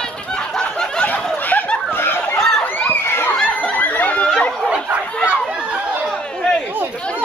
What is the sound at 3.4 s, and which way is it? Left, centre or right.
Snicker, left.